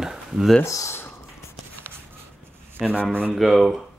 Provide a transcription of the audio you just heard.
This, and I'm gonna go